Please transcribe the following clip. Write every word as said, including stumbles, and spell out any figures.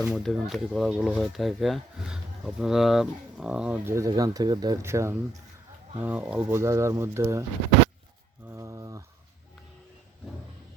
মধ্যে কিন্তু এই কলাগুলো হয়ে থাকে। আপনারা যে যেখান থেকে দেখছেন, অল্প জায়গার মধ্যে।